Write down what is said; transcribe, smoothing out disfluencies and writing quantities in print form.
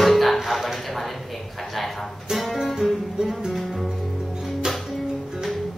ชื่อกันครับวันนี้จะมาเล่นเพลงขัดใจครับ